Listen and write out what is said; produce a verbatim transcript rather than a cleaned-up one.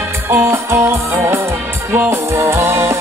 โอ้โอ้โอ้โว้